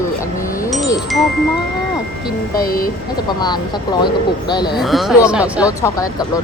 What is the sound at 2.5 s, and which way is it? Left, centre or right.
Speech, left.